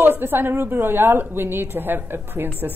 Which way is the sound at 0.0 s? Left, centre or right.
Right.